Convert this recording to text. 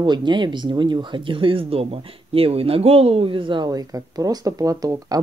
Дня я без него не выходила из дома. Я его и на голову вязала, и как просто платок.